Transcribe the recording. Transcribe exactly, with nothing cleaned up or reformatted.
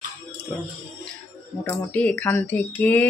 তো মোটামুটি এখান থেকে।